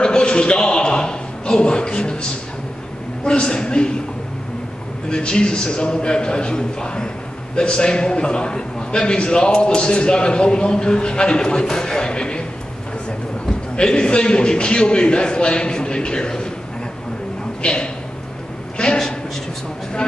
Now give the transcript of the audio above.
The bush was gone. Oh my goodness. What does that mean? And then Jesus says, I'm going to baptize you in fire. That same holy fire. That means that all the sins that I've been holding on to, I need to put that flame, amen. Anything that can kill me, that flame can take care of it. Can it? Can it?